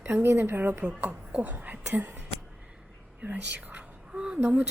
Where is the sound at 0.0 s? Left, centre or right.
Right.